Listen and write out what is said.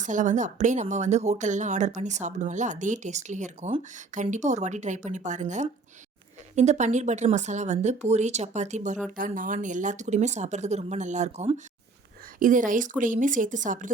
மசாலா வந்து அப்படியே நம்ம வந்து ஹோட்டல்லாம் ஆர்டர் பண்ணி சாப்பிடுவோம்ல, அதே டேஸ்ட்லேயே இருக்கும். கண்டிப்பாக ஒரு வாட்டி ட்ரை பண்ணி பாருங்கள். இந்த பன்னீர் பட்டர் மசாலா வந்து பூரி, சப்பாத்தி, பரோட்டா, நான் எல்லாத்துக்கூடயுமே சாப்பிட்றதுக்கு ரொம்ப நல்லாயிருக்கும். இது ரைஸ் கூடயுமே சேர்த்து சாப்பிட்றது.